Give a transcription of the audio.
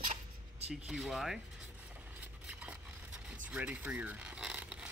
TQI. It's ready for your